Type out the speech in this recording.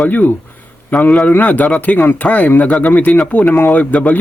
Lalo-lalo na darating ang time na gagamitin na po ng mga OFW.